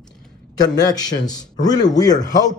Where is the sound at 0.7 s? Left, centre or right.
Centre.